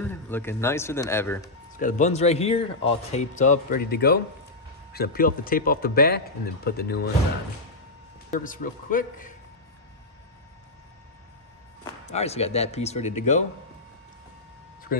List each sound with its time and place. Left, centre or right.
0.0 s speech: centre
1.7 s a man's voice: left
8.3 s a man's voice: left
11.8 s a man's voice: centre
14.9 s speech: left